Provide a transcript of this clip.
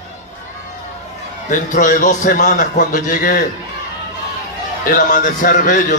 Dentro de 2 semanas, cuando llegue el amanecer bello.